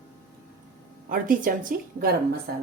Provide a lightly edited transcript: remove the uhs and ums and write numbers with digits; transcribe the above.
અડધી ચમચી ગરમ મસાલો.